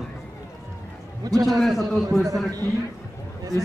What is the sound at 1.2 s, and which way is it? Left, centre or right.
Speech, right.